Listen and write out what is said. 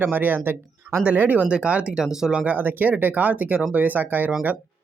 மாதிரி அந்த லேடி வந்து கார்த்திக்கிட்ட வந்து சொல்லுவாங்க. அதை கேட்டுட்டு கார்த்திக்கும் ரொம்பவே ஷாக் ஆயிடுவாங்க.